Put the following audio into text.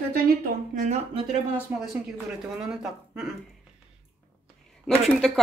Це не то. Не треба нас малесеньких дурити, воно не так. Ну, в общем, такая.